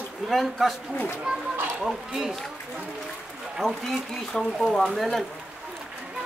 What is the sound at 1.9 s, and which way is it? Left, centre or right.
Speech, centre.